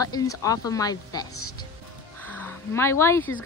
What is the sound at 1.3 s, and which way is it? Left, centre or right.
Speech, left.